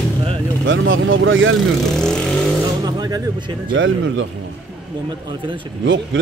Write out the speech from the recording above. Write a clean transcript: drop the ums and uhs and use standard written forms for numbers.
He, yok. Benim aklıma bura gelmiyordu. Ya onun aklına geliyor bu şeyden çekiyor. Gelmiyordu aklıma. Muhammed Hanifi'den çekiyor. Yok.